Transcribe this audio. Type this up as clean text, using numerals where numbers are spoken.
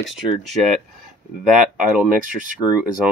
Mixture jet. That idle mixture screw is